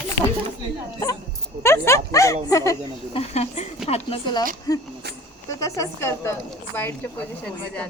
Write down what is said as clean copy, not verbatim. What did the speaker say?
हात नका लावून, राहू दे ना तिला. हात नको लाव. तो तसाच करतो बाईटच्या पोझिशन मध्ये.